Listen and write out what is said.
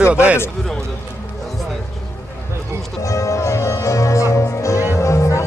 Потому что.